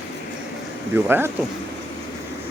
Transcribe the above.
Бювету.